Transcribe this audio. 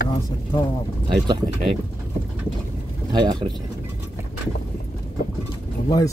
يا ستار. هاي طحنه شايف؟ هاي اخرتها. والله.